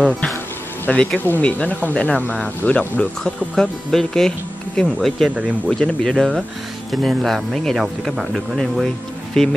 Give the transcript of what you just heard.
Tại vì cái khuôn miệng đó, nó không thể nào mà cử động được khớp khớp khớp với cái mũi ở trên, tại vì mũi trên nó bị đơ đơ á. Cho nên là mấy ngày đầu thì các bạn đừng có nên quay phim.